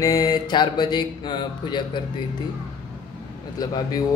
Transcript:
मैंने 4 बजे पूजा कर दी थी, मतलब अभी वो।